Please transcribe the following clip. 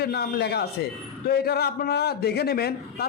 নাম লেখা আছে। তো এটা আপনারা দেখে নেবেন।